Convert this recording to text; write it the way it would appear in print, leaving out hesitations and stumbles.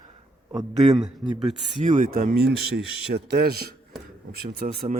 Один ніби цілий, там інший ще теж. В общем, це все ми.